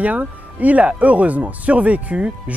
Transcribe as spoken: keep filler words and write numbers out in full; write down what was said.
Il a heureusement survécu.